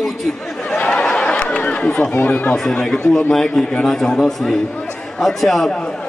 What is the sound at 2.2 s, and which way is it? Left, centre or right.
Speech, left.